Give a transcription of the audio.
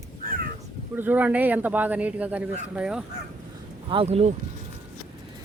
ఇప్పుడు చూడండి ఎంత బాగా నీట్గా కనిపిస్తున్నాయో ఆకులు.